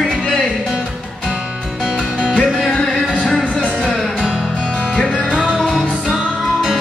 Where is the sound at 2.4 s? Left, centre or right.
Centre.